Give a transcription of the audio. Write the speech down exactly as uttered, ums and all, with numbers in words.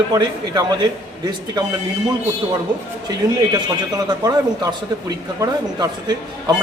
পরে এটা আমাদের দেশ থেকে আমরা নির্মূল করতে পারবো। সেই জন্য এটা সচেতনতা করা এবং তার সাথে পরীক্ষা করা এবং তার সাথে আমরা।